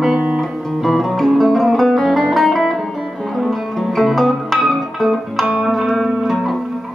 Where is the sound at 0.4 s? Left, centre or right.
Centre.